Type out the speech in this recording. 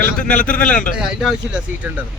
നിലത്തിരുന്നല്ലേ കണ്ടത്? അതിന്റെ ആവശ്യമില്ല, സീറ്റ് ഉണ്ടായിരുന്നു.